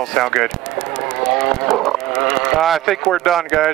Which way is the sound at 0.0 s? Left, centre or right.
Centre.